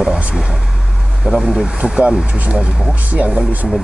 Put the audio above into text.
돌아왔습니다. 여러분들 독감 조심하시고 혹시 안 걸리신 분.